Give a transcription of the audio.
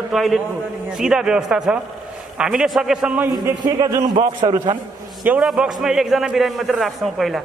टोयलेटको सिधा व्यवस्था छ। हामीले सकेसम्म यी देखिएका जुन बक्सहरू छन्, एउटा बक्समा एकजना बिरामी मात्रै राख्छौँ पहिला।